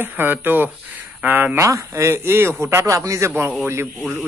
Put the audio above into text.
তো মা, এই সূতাটো আপুনি যে।